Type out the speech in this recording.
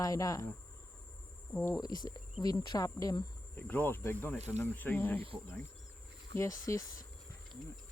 Like that. Yeah. Oh, is wind trap them. It grows big, doesn't it, from them seeds that you put down? Yes, sis.